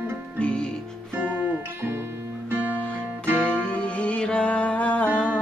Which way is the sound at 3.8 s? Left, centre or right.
Centre.